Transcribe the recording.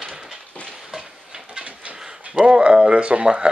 Vad är det som har hänt?